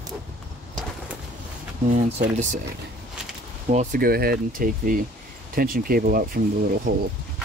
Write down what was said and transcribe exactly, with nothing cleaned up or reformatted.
And set it aside. We'll also go ahead and take the tension cable out from the little hole.